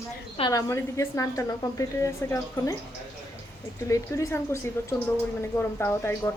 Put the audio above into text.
আর আমার এদিকে স্নান টানও কমপ্লিট হয়ে গেছে ওখানে। একটু লেট করে স্নান করছি, প্রচণ্ড পরিমাণে গরম, তাও তাই।